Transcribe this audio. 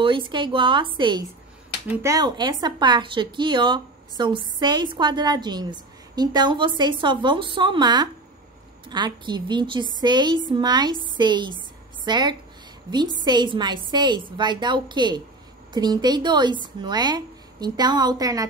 2, que é igual a 6. Então, essa parte aqui, ó, são 6 quadradinhos. Então, vocês só vão somar aqui 26 mais 6, certo? 26 mais 6 vai dar o quê? 32, não é? Então, a alternativa